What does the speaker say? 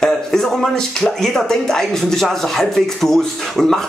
Ist auch immer nicht klar, jeder denkt eigentlich von sich so halbwegs bewusst und macht.